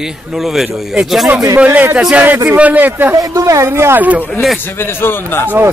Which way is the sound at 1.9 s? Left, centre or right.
Right.